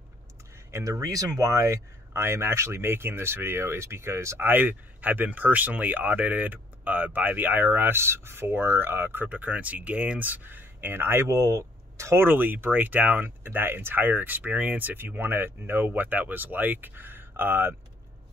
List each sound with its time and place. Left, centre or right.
0.7 s speech: right
1.0 s speech: right
4.4 s speech: right